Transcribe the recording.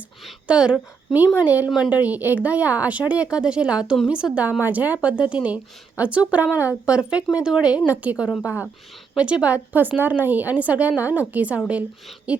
तर मी म्हणेल मंडळी, एकदा या आषाढी एकादशीला तुम्हीसुद्धा माझ्या या पद्धतीने अचूक प्रमाणात परफेक्ट मेदूवडे नक्की करून पहा. अजिबात फसणार नाही आणि सगळ्यांना नक्कीच आवडेल.